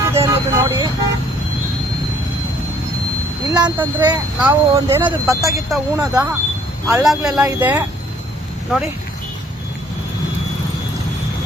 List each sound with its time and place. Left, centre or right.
0.0 s vehicle: centre
3.5 s speech: centre